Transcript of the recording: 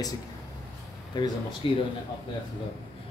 There is a mosquito net up there for the